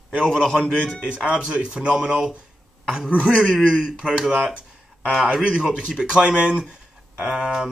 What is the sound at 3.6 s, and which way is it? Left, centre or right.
Speech, centre.